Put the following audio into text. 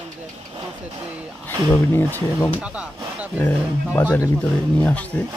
সেভাবে নিয়েছে এবং বাজারের ভিতরে নিয়ে আসছে।